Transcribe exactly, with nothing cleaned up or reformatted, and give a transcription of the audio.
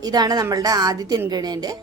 ഇതാണ് നമ്മളുടെ ആദ്യത്തെ ഇൻഗ്രീഡിയൻറ്റ്.